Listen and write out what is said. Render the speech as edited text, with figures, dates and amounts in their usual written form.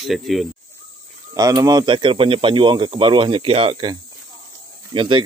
Stay tune. Ah nama utai ke panjung-panjung ke baruh nya kia ke. Nganti.